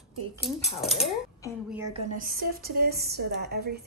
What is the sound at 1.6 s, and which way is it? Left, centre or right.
Speech, centre.